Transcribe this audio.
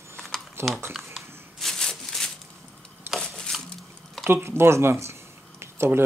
Так. Тут можно вставлять.